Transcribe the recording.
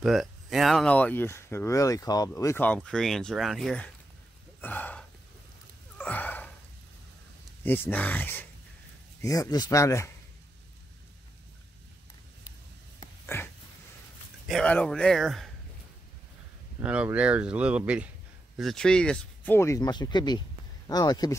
But, yeah, I don't know what you're really called, but we call them Koreans around here. It's nice. Yep, just found a... Yeah, right over there. Right over there is a little bit. There's a tree that's full of these mushrooms. Could be, I don't know, it could be.